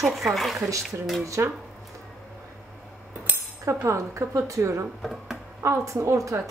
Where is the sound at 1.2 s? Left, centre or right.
Right.